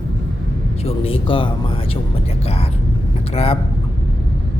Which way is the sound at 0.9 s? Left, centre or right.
Left.